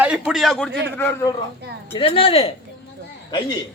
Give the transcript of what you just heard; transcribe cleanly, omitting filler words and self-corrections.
இப்படியா குடிச்சு எடுத்துட்டு வர சொல்றோம். இது என்னது? கை.